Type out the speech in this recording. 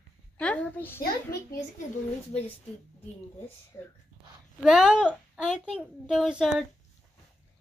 Huh? They like make music with balloons by just doing this. Like. Well, I think those are.